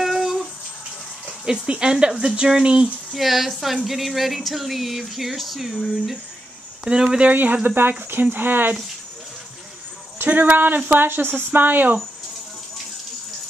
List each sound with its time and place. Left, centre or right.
0.0 s a sound: centre
1.2 s speech: centre
3.1 s speech: centre
6.8 s speech: centre
7.2 s speech: right
10.1 s speech: right